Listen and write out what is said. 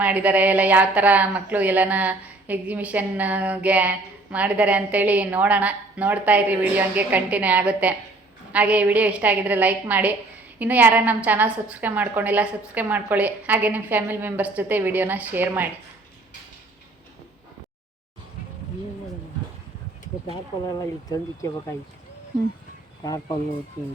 ಮಾಡಿದ್ದಾರೆ ಎಲ್ಲ, ಯಾವ ಥರ ಮಕ್ಕಳು ಎಲ್ಲನ ಎಕ್ಸಿಬಿಷನ್ಗೆ ಮಾಡಿದ್ದಾರೆ ಅಂತೇಳಿ ನೋಡೋಣ. ನೋಡ್ತಾ ಇರಿ, ವಿಡಿಯೋ ಹಂಗೆ ಕಂಟಿನ್ಯೂ ಆಗುತ್ತೆ. ಹಾಗೆ ವಿಡಿಯೋ ಇಷ್ಟ ಆಗಿದ್ರೆ ಲೈಕ್ ಮಾಡಿ. ಇನ್ನು ಯಾರು ನಮ್ಮ ಚಾನಲ್ ಸಬ್ಸ್ಕ್ರೈಬ್ ಮಾಡ್ಕೊಂಡಿಲ್ಲ, ಸಬ್ಸ್ಕ್ರೈಬ್ ಮಾಡ್ಕೊಳ್ಳಿ. ಹಾಗೆ ನಿಮ್ಮ ಫ್ಯಾಮಿಲಿ ಮೆಂಬರ್ಸ್ ಜೊತೆ ವಿಡಿಯೋನ ಶೇರ್ ಮಾಡಿ. ಏನು ಮಾಡೋದು? ಟಾರ್ಪಲೆಲ್ಲ ಇಲ್ಲಿ ತಂದು ಇಕ್ಕೋಬೇಕಾಗಿತ್ತು. ಟಾರ್ಪಲ್ಲು.